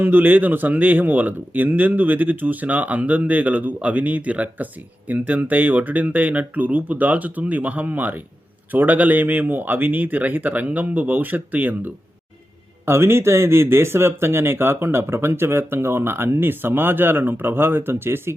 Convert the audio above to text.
లేదను సందేహము వలదు. ఎందెందు వెతికి చూసినా అందందే గలదు అవినీతి రక్కసి. ఇంతెంతై వటుడింతైనట్లు రూపుదాల్చుతుంది మహమ్మారి. చూడగలేమేమో అవినీతి రహిత రంగంబు భవిష్యత్తు యందు. అవినీతి అనేది దేశవ్యాప్తంగానే కాకుండా ప్రపంచవ్యాప్తంగా ఉన్న అన్ని సమాజాలను ప్రభావితం చేసి.